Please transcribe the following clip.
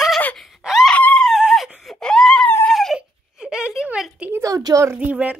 Es divertido, Jordi.